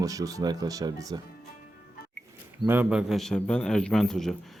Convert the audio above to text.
Ulaşıyorsunuz arkadaşlar bize. Merhaba arkadaşlar, ben Ercüment Hoca.